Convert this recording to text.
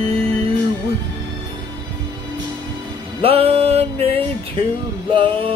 Learning to love.